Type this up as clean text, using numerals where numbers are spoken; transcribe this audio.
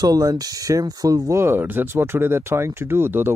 Insolent, shameful words. That's what today they're trying to do. Though the